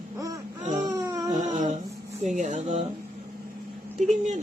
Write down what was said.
Tinga ako. Tingin yan.